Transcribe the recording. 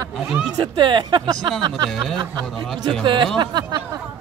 아주 미쳤대. 신나는 무대 가보도록 할게요. 미쳤대.